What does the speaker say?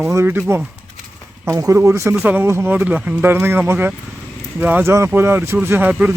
നമ്മൾ വീട്ടിൽ പോകണം. നമുക്കൊരു സെന്റ് സ്ഥലം പോലും സ്വന്തമായിട്ടില്ല. ഉണ്ടായിരുന്നെങ്കിൽ നമുക്ക് രാജാവിനെ പോലെ അടിച്ചു പൊളിച്ച് ഹാപ്പിയായിട്ട്.